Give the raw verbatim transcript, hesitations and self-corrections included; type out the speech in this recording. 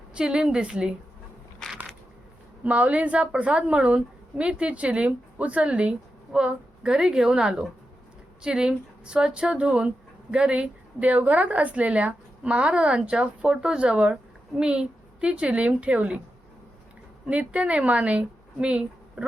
चिलीम दिसली. माऊलींचा प्रसाद म्हणून मी ती चिलीम उचलली व घरी घेऊन आलो. चिलीम स्वच्छ धुवून घरी देवघरात असलेल्या महाराजांच्या फोटोजवळ मी ती चिलीम ठेवली. नित्यनेमाने मी.